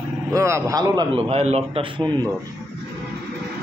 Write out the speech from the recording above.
তো ভালো লাগলো ভাইয়ের লফটটা সুন্দর।